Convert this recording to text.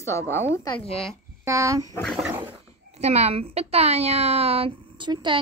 Także tutaj mam pytania, tutaj.